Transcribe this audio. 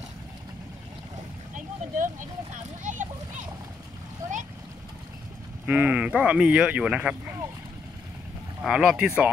ไอ้นู่นมันดึงไอ้นู่นมันสาวนู่นไอ้อย่าพูดแม่ ตัวเล็ก ก็มีเยอะอยู่นะครับ รอบที่สอง